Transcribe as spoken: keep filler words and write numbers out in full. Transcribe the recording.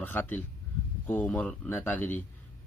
খাতিল কৌমর নেতাগিরি।